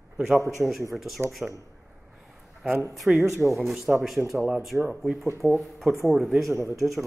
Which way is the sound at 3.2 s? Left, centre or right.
Right.